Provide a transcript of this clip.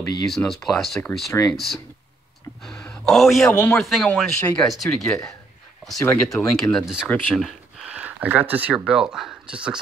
Be using those plastic restraints. Oh yeah, one more thing I wanted to show you guys too to get. I'll see if I can get the link in the description. I got this here belt. It just looks